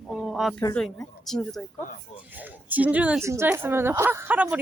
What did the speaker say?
아, 별도 있네. 진주도 있고. 진주는 진짜 있으면 확 할아버지.